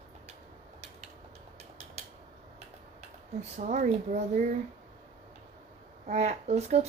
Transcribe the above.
I'm sorry, brother. Alright, let's go.